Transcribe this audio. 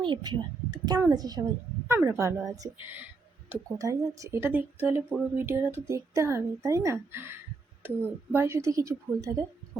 Everyone, তো কেমন আছে সবাই? আমরা ভালো আছি। তো কোথায় যাচ্ছি এটা দেখতে হলে পুরো ভিডিওটা তো দেখতে হবে, তাই না? তো বা যদি কিছু ভুল থাকে।